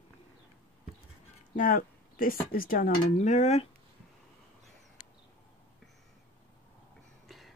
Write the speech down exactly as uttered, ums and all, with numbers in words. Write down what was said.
Now this is done on a mirror.